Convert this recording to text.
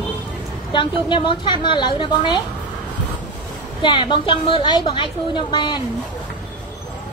ចង់ជួបខ្ញុំបងឆាតមកឥឡូវណាបងណាចាបងចង់មើលអីបងអាចសួរខ្ញុំបាន។